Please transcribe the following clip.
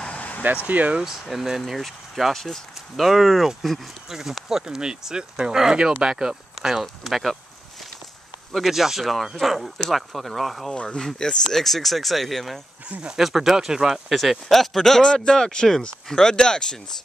That's Keo's, and then here's Josh's. Damn! Look at the fucking meat. See it? Hang on, let me get a little back up. Hang on, back up. Look at Josh's arm. It's like a fucking rock hard. It's XXX8 here, man. It's Productions, right? It's it. That's Productions. Productions. Productions.